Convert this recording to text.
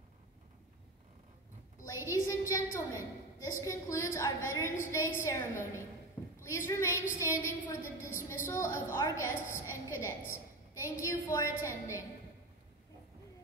Ladies and gentlemen, this concludes our Veterans Day ceremony. Please remain standing for the dismissal of our guests and cadets. Thank you for attending.